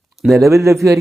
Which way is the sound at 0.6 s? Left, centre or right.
Right.